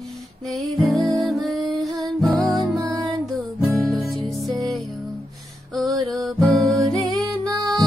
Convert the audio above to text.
내 이름을 한 번만 더 불러주세요. 잃어버린.